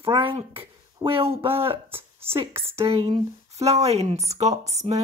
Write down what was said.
Frank Wilbert, 16, Flying Scotsman.